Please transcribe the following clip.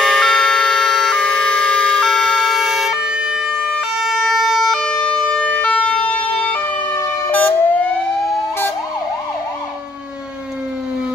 (no speech)